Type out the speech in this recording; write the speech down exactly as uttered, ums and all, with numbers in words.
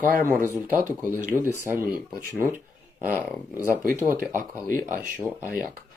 Чекаємо результату, коли ж люди самі почнуть а, запитувати, а коли, а що, а як.